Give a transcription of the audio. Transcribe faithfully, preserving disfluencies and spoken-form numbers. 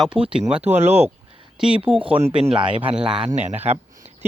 เราพูดถึงว่าทั่วโลกที่ผู้คนเป็นหลายพันล้านเนี่ยนะครับ